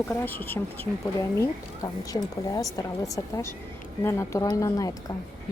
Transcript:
Краще, чим поліамід, там, чим поліестер, але це теж не натуральна нитка.